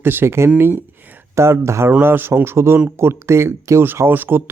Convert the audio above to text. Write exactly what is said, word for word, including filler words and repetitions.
শেখেননি। তার ধারণা সংশোধন করতে কেউ সাহস করত।